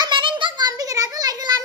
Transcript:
मैंने इनका काम भी करा था लाइट।